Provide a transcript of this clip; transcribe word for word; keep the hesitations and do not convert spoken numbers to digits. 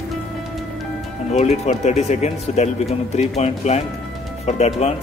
And hold it for thirty seconds. So that will become a three point plank for the advanced.